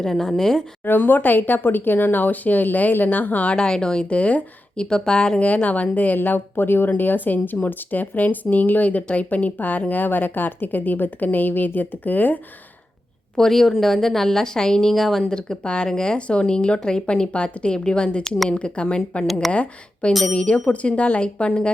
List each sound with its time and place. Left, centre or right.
0.0 s a woman's voice: centre
0.9 s speech: left
3.5 s speech: left
4.2 s speech: left
4.8 s speech: centre
5.6 s speech: left
6.1 s speech: left
13.3 s a woman's voice: centre
14.9 s a woman's voice: centre
15.3 s speech: left
18.2 s a woman's voice: centre
18.4 s speech: left